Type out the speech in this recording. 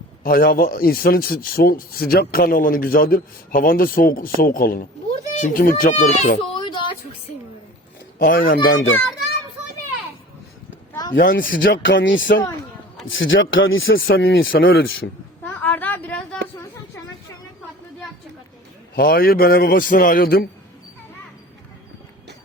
Hay hava insanın soğuk, sıcak kanlı olanı güzeldir. Havanda soğuk soğuk olanı. Çünkü mikropları kırar. Soğuğu daha çok seviyorum. Aynen ben de. Arda abi sobe. Yani sıcak kanlı insan, sıcak kanlı insan samimi insan, öyle düşün. Tamam Arda abi biraz daha sonra sen çanak çömlek patladı yapacak ateş. Hayır, ben ev babasından ayrıldım.